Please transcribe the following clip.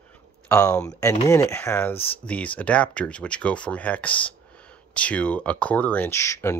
And then it has these adapters, which go from hex to a 1/4 inch and